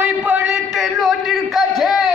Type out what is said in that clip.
পড়েতে নদীর কাছে।